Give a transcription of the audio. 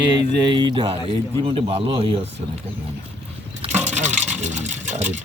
এই যে এইটা এই মোটে ভালো হয়ে যাচ্ছে না কেন? আর।